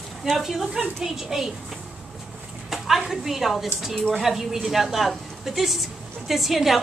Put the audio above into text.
Now, if you look on page 8, I could read all this to you or have you read it out loud, but this handout.